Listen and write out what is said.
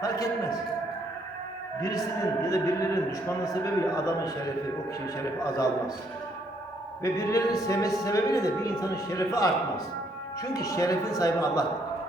Fark etmez. Birisinin ya da birilerinin düşmanlığı sebebiyle adamın şerefi, o kişinin şerefi azalmaz. Ve birilerinin sevmesi sebebiyle de bir insanın şerefi artmaz. Çünkü şerefin sahibi Allah'tır.